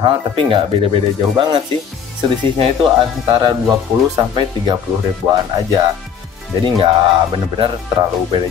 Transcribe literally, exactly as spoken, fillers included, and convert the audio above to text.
Tapi nggak beda-beda jauh banget sih. Selisihnya itu antara dua puluh sampai tiga puluh ribuan aja. Jadi nggak bener-bener terlalu beda.